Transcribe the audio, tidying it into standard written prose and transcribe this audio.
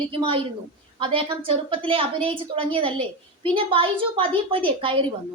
ക്കുമായിരുന്നു. അദ്ദേഹം ചെറുപ്പത്തിലെ അഭിനയിച്ചു തുടങ്ങിയതല്ലേ. പിന്നെ ബൈജു പതിയെ പതിയെ കയറി വന്നു.